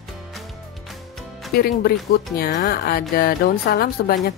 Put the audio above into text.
Piring berikutnya ada daun salam sebanyak